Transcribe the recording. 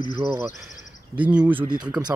Du genre des news ou des trucs comme ça.